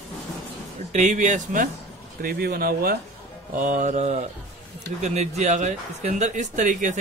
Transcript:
Tree भी है, इसमें ट्री भी बना हुआ है। और फिर गणेश जी आ गए इसके अंदर। इस तरीके से।